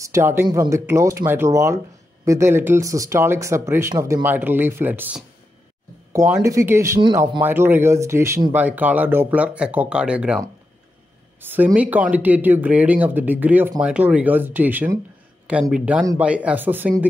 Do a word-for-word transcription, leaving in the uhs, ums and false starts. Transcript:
Starting from the closed mitral valve with a little systolic separation of the mitral leaflets. Quantification of mitral regurgitation by color Doppler echocardiogram. Semi-quantitative grading of the degree of mitral regurgitation can be done by assessing the